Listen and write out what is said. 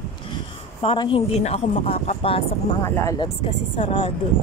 Parang hindi na ako makakapasok, mga lalabs, kasi sarado na.